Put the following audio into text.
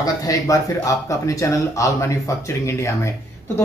स्वागत है एक बार फिर आपका अपने channel all manufacturing India में। तो।